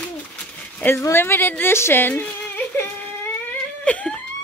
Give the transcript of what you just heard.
It's limited edition.